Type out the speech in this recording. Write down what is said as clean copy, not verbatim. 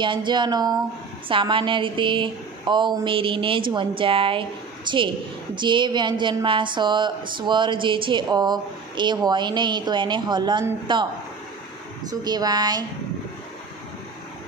વ્યંજનો સામાન્ય રીતે અ ઉમેરીને જ વંચાય છે. જે વ્યંજનમાં સ્વર જે છે અ એ હોય નહીં તો એને હલંત શું કહેવાય?